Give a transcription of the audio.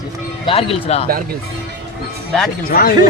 பேர் கில்ஸ்டா. பேர் கிரில்ஸ். பேர் கிரில்ஸ்.